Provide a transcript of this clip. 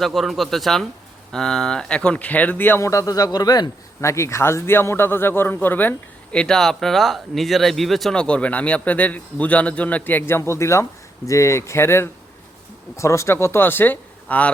তাজাকরণ করতে চান, এখন খ্যার দিয়া মোটা তাজা করবেন নাকি ঘাস দিয়া মোটা তাজাকরণ করবেন, এটা আপনারা নিজেরাই বিবেচনা করবেন। আমি আপনাদের বোঝানোর জন্য একটি এক্সাম্পল দিলাম যে খ্যারের খরচটা কত আসে আর।